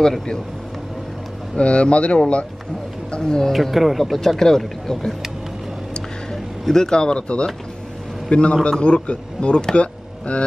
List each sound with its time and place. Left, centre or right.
1.6 s speech: left
3.1 s speech: left
3.5 s speech: centre
4.4 s speech: centre
6.7 s speech: centre
7.0 s speech: left
9.8 s a sound: left